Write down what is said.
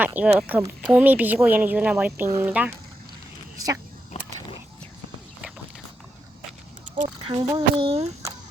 이거 그 봄이 빗이고 얘는 유나 머리핀입니다. 시작. 강보님.